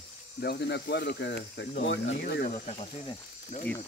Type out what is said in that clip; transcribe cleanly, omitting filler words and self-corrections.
De eso sí me acuerdo que se Los nidos de los tacuacines. Y